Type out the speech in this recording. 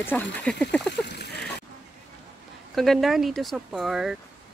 Summer. Kagandahan dito sa park.